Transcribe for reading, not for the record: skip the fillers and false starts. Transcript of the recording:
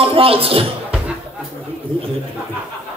Right.